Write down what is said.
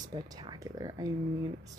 Spectacular. I mean,